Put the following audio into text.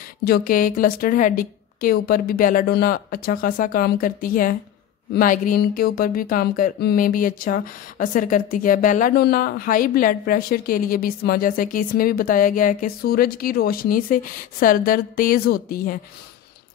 जो कि cluster headache के ऊपर भी बेलाडोना अच्छा खासा काम करती है, माइग्रेन के ऊपर भी काम कर में भी अच्छा असर करती है। Belladonna high blood pressure के लिए भी इस्तेमाल, जैसे कि इसमें भी बताया गया है कि सूरज की रोशनी से सर दर्द तेज़ होती है।